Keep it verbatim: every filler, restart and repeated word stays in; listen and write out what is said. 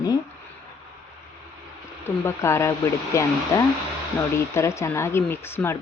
ತುಂಬ ಖಾರ ಆಗಿಬಿಡುತ್ತೆ ಅಂತ. ನೋಡಿ, ಈ ಥರ ಚೆನ್ನಾಗಿ ಮಿಕ್ಸ್ ಮಾಡಿ.